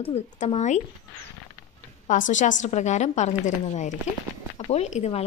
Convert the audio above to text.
വ്യക്തമായി വാസ്തുശാസ്ത്രപ്രകാരം പറഞ്ഞു തരുന്നതായിരിക്കും. അപ്പോൾ ഇത് വളരെ